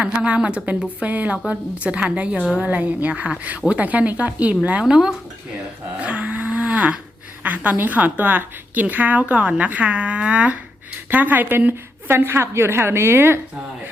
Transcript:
านข้างล่างมันจะเป็นบุฟเฟ่ต์เราก็จะทานได้เยอะอะไรอย่างเงี้ยค่ะโอ้แต่แค่นี้ก็อิ่มแล้วเนาะ โอเคนะครับ ค่ะ อ่ะ ตอนนี้ขอตัวกินข้าวก่อนนะคะ ถ้าใครเป็นแฟนคลับอยู่แถวนี้ ใช่